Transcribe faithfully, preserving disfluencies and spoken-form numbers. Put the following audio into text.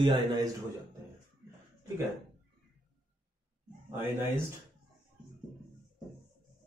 Ionised हो जाते हैं, ठीक है, आयनाइज्ड।